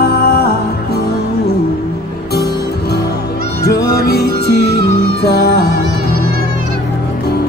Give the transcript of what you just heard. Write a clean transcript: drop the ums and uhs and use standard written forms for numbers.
Demi cinta.